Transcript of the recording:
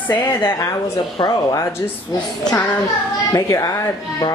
Said that I was a pro. I just was trying to make your eyebrow.